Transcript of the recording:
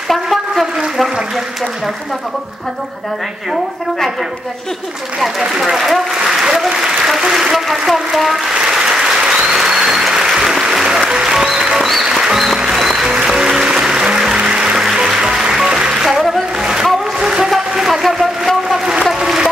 쌍방적인 그런 관계였기 때문이라고 생각하고 비판도 받아들이고 새로운 아이디어 공유하시는 게 아닐까 생각하고요. 여러분, 방청해 주셔서 감사합니다. 자, 여러분, 하울스 최강수 다시 한번 뜨거운 박수 부탁드립니다.